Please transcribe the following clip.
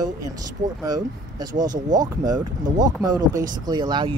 In sport mode, as well as a walk mode. And the walk mode will basically allow you